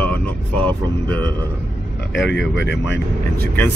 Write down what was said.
Not far from the area where they mine, and you can